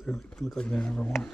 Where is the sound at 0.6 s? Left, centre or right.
Left.